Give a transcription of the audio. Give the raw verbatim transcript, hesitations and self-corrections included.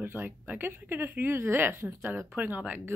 Was like, I guess I could just use this instead of putting all that goo.